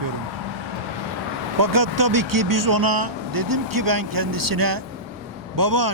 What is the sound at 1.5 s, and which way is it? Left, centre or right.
Speech, right.